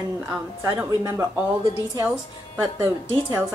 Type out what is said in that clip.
And so I don't remember all the details, but the details